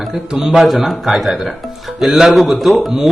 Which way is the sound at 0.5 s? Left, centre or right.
Centre.